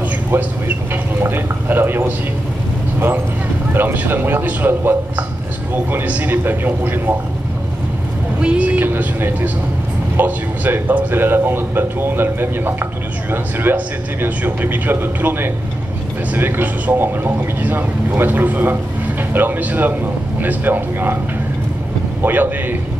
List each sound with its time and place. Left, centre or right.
1.2 s a man's voice: right
3.7 s a man's voice: right
8.4 s a man's voice: centre
22.2 s a man's voice: right